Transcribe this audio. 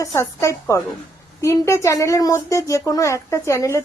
Subscribe করো। তিনটে চ্যানেলের মধ্যে যে কোনো একটা চ্যানেলে।